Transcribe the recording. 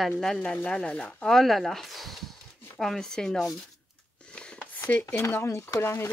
Là là là là là là. Oh là là. Oh mais c'est énorme. C'est énorme, Nicolas. Mais